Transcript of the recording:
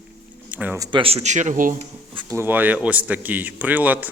В першу чергу впливає ось такий прилад.